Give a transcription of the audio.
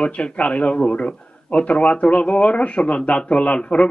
A cercare lavoro. Ho trovato lavoro, sono andato all'Alfa Romeo.